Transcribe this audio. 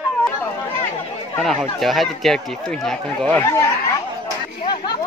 Pab no haus cawv haib tiag tiag, kiv fwj hnyav kawg nkaus.